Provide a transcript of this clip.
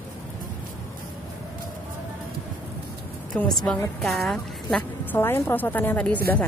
Gemes banget kan? Nah, selain perosotan yang tadi sebelah sana,